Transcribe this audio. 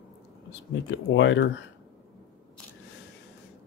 Just make it wider.